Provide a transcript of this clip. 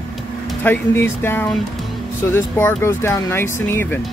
Tighten these down so this bar goes down nice and even.